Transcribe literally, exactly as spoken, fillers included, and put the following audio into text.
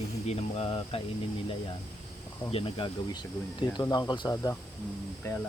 Hindi na makakainin nila yan. Oo. Diyan nagagawi sa gawin. Dito na ang kalsada. Mm, kaya lang.